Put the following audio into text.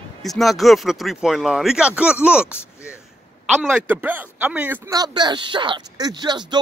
He's not good for the three-point line. He got good looks. Yeah. I'm like the best. I mean, it's not bad shots. It just don't.